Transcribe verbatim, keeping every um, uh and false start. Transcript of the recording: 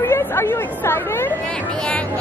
Yes, are you excited?